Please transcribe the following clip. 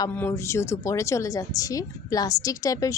আম্মুর জুতো পরে চলে যাচ্ছি। প্লাস্টিক টাইপের।